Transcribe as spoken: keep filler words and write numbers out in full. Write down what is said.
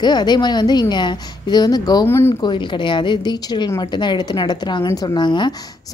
அதே மாதிரி வந்து இங்கே இது வந்து கவர்மெண்ட் கோயில் கிடையாது, தீட்சிதர்கள் மட்டும்தான் எடுத்து நடத்துகிறாங்கன்னு சொன்னாங்க.